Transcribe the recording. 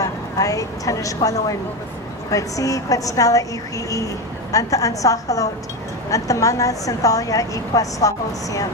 Ai Tanishkwalowin, Kwetsi Kwetsnala Ihi, Anta Ansachalot, Antamana Sinthalia Equas Siem.